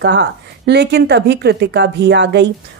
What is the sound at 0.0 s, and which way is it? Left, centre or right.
Speech, right.